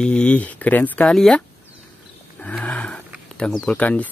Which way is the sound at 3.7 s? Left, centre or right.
Left.